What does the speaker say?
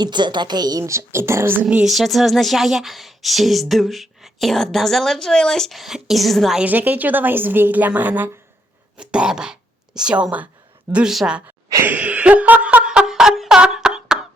І це таке інше. І ти розумієш, що це означає? Шість душ. І одна залишилась. І знаєш, який чудовий збіг для мене. В тебе сьома душа.